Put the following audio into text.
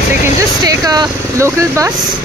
So you can just take a local bus.